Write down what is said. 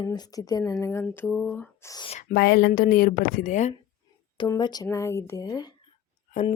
ಅನ್ನಿಸ್ತಿದೆ ನನಗಂತೂ, ಬಾಯಲ್ಲಂತೂ ನೀರು ಬರ್ತಿದೆ. ತುಂಬ ಚೆನ್ನಾಗಿದೆ.